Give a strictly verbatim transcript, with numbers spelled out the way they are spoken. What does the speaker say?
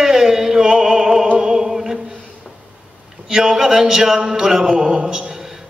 Y ahogada en llanto la voz.